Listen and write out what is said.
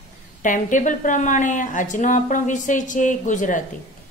Timetable પ્રમાણે આજનો આપણો વિષય છે ગુજરાતી.